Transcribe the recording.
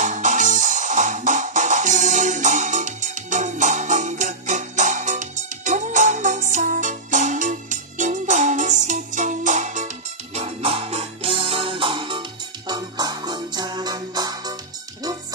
Manuk dadali, manuk panggagahna. Mun lambang sakti Indonesia Jaya. Manuk dadali pangkakoncarana.